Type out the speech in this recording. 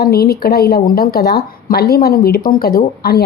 నేనిక్కడ ఇలా ఉండం కదా, మళ్ళీ మనం విడిపోం కదూ అని.